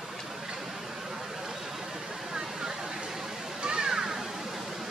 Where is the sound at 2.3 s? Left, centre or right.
Centre.